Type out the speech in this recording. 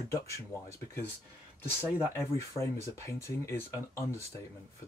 Production-wise, because to say that every frame is a painting is an understatement for